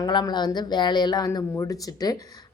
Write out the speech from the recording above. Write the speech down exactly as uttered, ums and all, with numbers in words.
மங்களம்ல வந்து வேலையெல்லாம் வந்து முடிச்சுட்டு.